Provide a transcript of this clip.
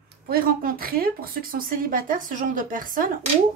Vous pouvez rencontrer, pour ceux qui sont célibataires, ce genre de personnes ou